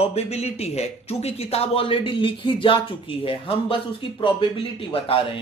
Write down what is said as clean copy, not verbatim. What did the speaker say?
Probability है, चूंकि किताब ऑलरेडी लिखी जा चुकी है, हम बस उसकी प्रोबेबिलिटी बता रहे हैं।